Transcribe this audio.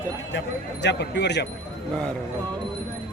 Jafar, Jafar, pure Jafar. बरं बरं.